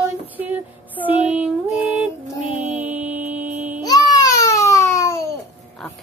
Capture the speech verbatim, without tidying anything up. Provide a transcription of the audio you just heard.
You sing with me? Yay! Okay.